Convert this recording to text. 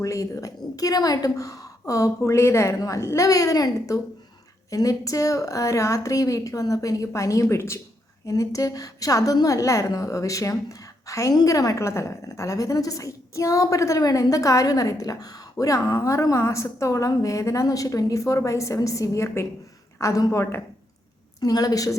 പുള്ളി ചെയ്തത് ഭയങ്കരമായിട്ടും പുള്ളി ചെയ്തായിരുന്നു. നല്ല വേദന എടുത്തു. എന്നിട്ട് രാത്രി വീട്ടിൽ വന്നപ്പോൾ എനിക്ക് പനിയും പിടിച്ചു. എന്നിട്ട് പക്ഷെ അതൊന്നും അല്ലായിരുന്നു വിഷയം. ഭയങ്കരമായിട്ടുള്ള തലവേദന. തലവേദന വെച്ചാൽ സഹിക്കാൻ പറ്റാത്ത തലവേദന. എന്താ കാര്യമെന്ന് അറിയത്തില്ല. ഒരു 6 മാസത്തോളം വേദന എന്ന് വെച്ചാൽ 24/7 സിവിയർ പെയിൻ. അതും പോട്ടെ, നിങ്ങൾ വിശ്വസിക്കും.